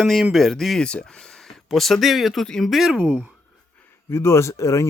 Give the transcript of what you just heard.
Імбир, дивіться. Посадив я тут імбир був, відос раніше.